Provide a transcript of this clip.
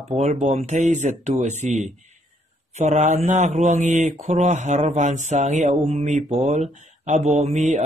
Pawl bawm thei zettu a si. Farahnak ruangih khuaruahhar vansang ih a ummi pawl a bawm ih.